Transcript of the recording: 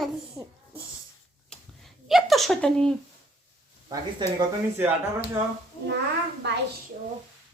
এত শয়তানি। পাকিস্তানি কত নিছে? 1800? না, 2200।